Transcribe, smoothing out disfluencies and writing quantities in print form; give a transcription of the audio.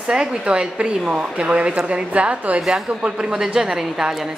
Seguito è il primo che voi avete organizzato ed è anche un po' il primo del genere in Italia, nel